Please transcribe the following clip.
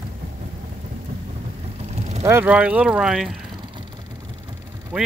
That's right, little rain. We